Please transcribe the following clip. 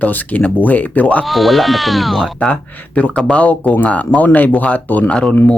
Sa kinabuhi. Pero ako wala na ko ni buhata. Pero kabaw ko nga mao nay buhaton aron mo.